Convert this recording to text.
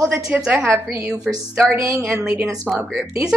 All the tips I have for you for starting and leading a small group. These